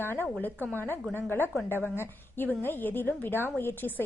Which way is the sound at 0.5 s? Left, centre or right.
Right.